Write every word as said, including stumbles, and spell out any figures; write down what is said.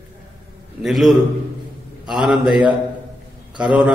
Nellore Anandaiah corona.